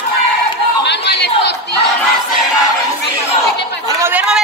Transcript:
Manuel, El gobierno.